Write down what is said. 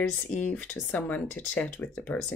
Eve to someone to chat with the person.